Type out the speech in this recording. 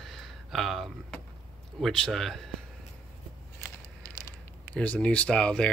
Which here's the new style there.